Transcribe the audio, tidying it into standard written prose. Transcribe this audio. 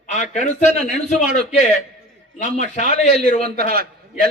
ಆ ಕನಸನ್ನ ನನಸು ಮಾಡೋಕೆ ನಮ್ಮ ಶಾಲೆಯಲ್ಲಿರುವಂತಹ.